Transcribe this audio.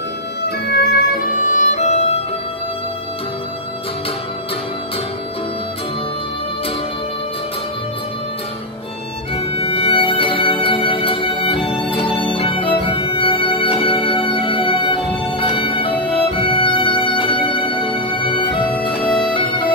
(no speech)